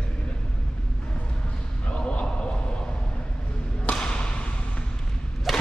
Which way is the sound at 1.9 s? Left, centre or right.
Left.